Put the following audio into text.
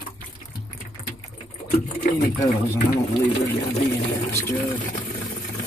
Any petals, and I don't believe there's going to be any in this jug.